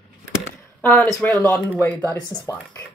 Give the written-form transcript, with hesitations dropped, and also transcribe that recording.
And it's really not in the way that it's a spike.